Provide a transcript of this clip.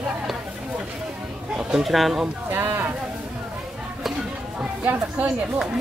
អរគុណច្រើនអ៊ំ។ ចាយ៉ាងតែឃើញអ្នកលក់។